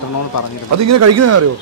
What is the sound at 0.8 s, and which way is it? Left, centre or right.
Speech, right.